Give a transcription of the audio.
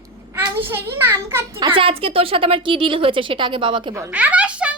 আমি সেদিন আম খাচ্ছি। আচ্ছা, আজকে তোর সাথে আমার কি ডিল হয়েছে সেটা আগে বাবাকে বল। আমার সঙ্গে।